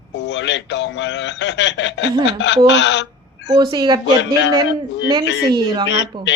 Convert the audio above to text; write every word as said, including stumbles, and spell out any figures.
ปูเอาเลขตองมา ปู ปูสี่กับเจ็ดนี่เน้นเน้นสี่เหรอคะปู่